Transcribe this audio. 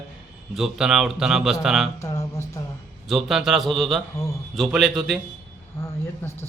झोपताना, उठताना, बसताना? उठताना, बसताना. झोपताना त्रास होत होता? हो. झोपायला येत होते? हां, येत नसतं.